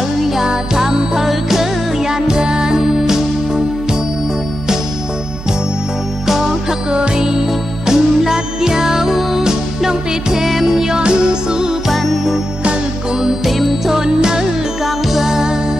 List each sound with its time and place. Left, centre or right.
0.5 s music: centre
6.2 s music: centre
6.9 s music: centre
11.0 s music: right
11.9 s music: centre
13.5 s music: centre
13.9 s music: centre